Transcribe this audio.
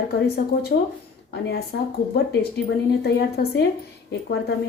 કરી શકો છો અને આ શાક ખૂબ જ ટેસ્ટી બનીને તૈયાર થશે. એકવાર તમે